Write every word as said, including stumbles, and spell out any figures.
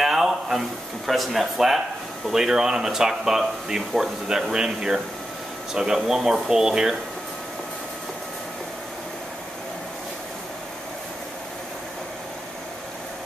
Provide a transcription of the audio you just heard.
Now I'm compressing that flat, but later on I'm going to talk about the importance of that rim here. So I've got one more pole here.